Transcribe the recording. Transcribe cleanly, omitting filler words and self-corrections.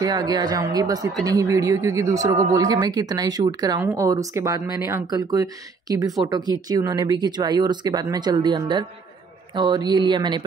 आगे आ जाऊंगी, बस इतनी ही वीडियो, क्योंकि दूसरों को बोल के मैं कितना ही शूट कराऊं। और उसके बाद मैंने अंकल को की भी फ़ोटो खींची, उन्होंने भी खिंचवाई और उसके बाद मैं चल दी अंदर। और ये लिया मैंने।